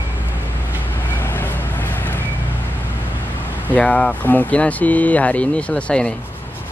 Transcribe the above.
Ya kemungkinan sih hari ini selesai nih.